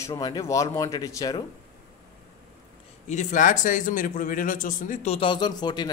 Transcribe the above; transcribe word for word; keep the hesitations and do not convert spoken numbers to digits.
Room అండి, wall mounted ఇచ్చారు. ఇది ఫ్లాట్ సైజు మీరు ఇప్పుడు వీడియోలో చూస్తుంది two thousand fourteen.